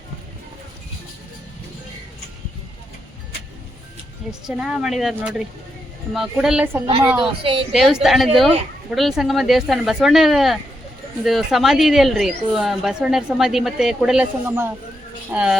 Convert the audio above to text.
ಎಷ್ಟು ಚೆನ್ನಾಗಿ ಮಾಡಿದಾರೆ ನೋಡ್ರಿ. ನಮ್ಮ ಕೂಡಲ ಸಂಗಮ ದೇವಸ್ಥಾನದ್ದು, ಕೂಡಲ ಸಂಗಮ ದೇವಸ್ಥಾನ, ಬಸವಣ್ಣರ ಇದು ಸಮಾಧಿ ಇದೆ ಅಲ್ರಿ, ಬಸವಣ್ಣರ ಸಮಾಧಿ ಮತ್ತೆ ಕೂಡಲ ಸಂಗಮ.